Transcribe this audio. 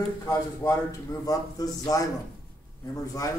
Causes water to move up the xylem. Remember, xylem?